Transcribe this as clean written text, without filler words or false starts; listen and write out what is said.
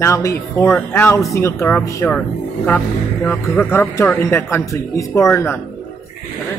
For every single corruptor in that country is or not.